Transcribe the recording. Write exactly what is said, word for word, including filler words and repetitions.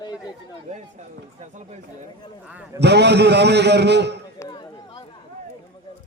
జవాజీ రామయ్య గారిని.